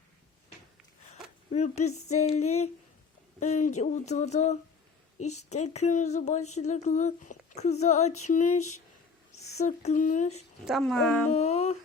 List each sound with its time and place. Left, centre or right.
1.5 s speech: left
10.7 s speech: centre
11.3 s a sound: left